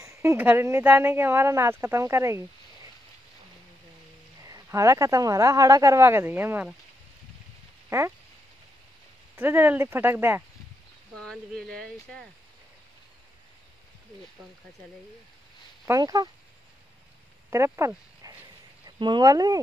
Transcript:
घर नहीं जाने के हमारा नाच खत्म करेगी। हाड़ा खत्म हो रहा, हाड़ा करवा के चाहिए हमारा। हैं तुझे जल्दी फटक दे। बांध भी ले इसे, पंखा चलेगी। पंखा तेरे पर मंगवा लूँ।